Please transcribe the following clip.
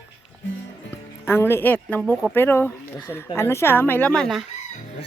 Ang liit ng buko pero ano siya, may laman ah.